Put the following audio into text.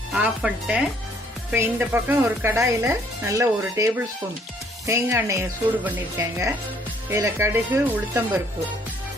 Of பண்ணிட்டேன். இப்போ இந்த பக்கம் ஒரு கடாயில் நல்ல ஒரு டேபிள் ஸ்பூன் தேங்காய் எண்ணெயை சூடு பண்ணியிருக்கேங்க. இதில் கடுகு, உளுத்தம்பருப்பு.